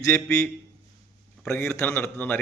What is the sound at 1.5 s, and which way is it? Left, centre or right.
Speech, left.